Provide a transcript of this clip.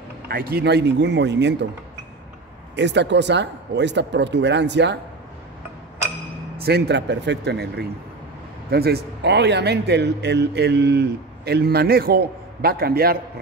Aquí no hay ningún movimiento. Esta cosa o esta protuberancia centra perfecto en el rin. Entonces, obviamente el manejo va a cambiar.